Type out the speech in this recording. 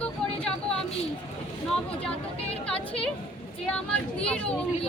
করে যাব আমি নবজাতকের কাছে, যে আমার দৃঢ়।